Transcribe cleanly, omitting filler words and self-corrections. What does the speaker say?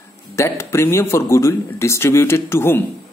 That premium for goodwill distributed to whom?